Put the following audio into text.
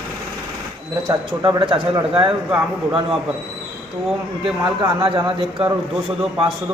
मेरा छोटा बेटा चाचा का लड़का है, उनका आम को गोडाउन वहाँ पर, तो वो उनके माल का आना जाना देखकर 202 502।